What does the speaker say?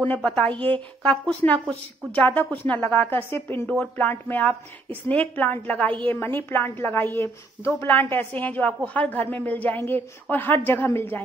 उन्हें बताइए कि आप कुछ ना कुछ ज़्यादा कुछ ना लगाकर सिर्फ इंडोर प्लांट में आप स्नेक प्लांट लगाइए, मनी प्लांट लगाइए। दो प्लांट ऐसे हैं जो आपको हर घर में मिल जाएंगे और हर जगह मिल जाएंगे।